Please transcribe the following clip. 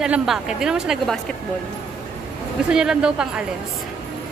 Alam bakit. Di naman siya nag-basketball. Gusto niya lang daw pang alis.